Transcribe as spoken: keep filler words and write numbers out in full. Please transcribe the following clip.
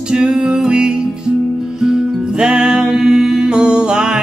To eat them alive.